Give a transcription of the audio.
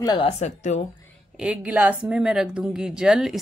लगा सकते हो। एक गिलास में मैं रख दूंगी जल।